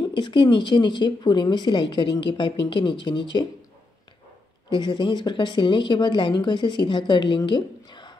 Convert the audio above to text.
इसके नीचे नीचे पूरे में सिलाई करेंगे, पाइपिंग के नीचे नीचे। देख सकते हैं इस प्रकार सिलने के बाद लाइनिंग को ऐसे सीधा कर लेंगे।